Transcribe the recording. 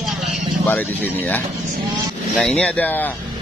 Balai di sini ya. Nah, ini ada.